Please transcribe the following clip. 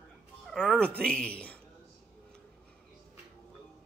Earthy.